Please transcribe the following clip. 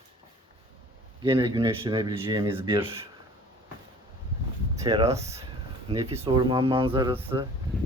Gene güneşlenebileceğimiz bir teras. Nefis orman manzarası.